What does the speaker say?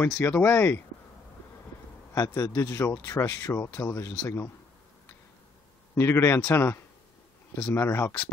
Points the other way at the digital terrestrial television signal. Need a good antenna. Doesn't matter how expensive.